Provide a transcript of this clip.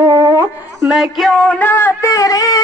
मैं क्यों ना तेरे।